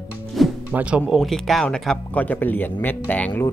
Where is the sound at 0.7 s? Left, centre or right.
Right.